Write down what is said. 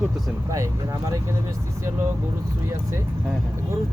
করতেছেন? ভাই, আমার এখানে বেচতেছি হলো গরুর চুই আছে। হ্যাঁ হ্যাঁ। গরুর।